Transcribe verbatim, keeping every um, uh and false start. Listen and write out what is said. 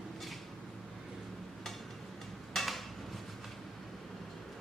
(no speech)